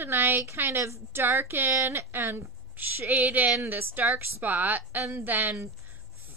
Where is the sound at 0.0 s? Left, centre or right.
Right.